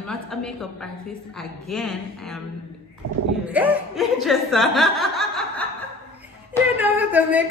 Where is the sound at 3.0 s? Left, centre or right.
Right.